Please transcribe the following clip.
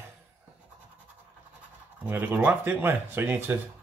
We had a good laugh, didn't we? So you need to